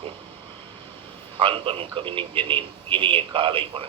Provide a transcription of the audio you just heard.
அன்பன் கவிநெஞ்சனின் இனிய காலை வணக்கம்.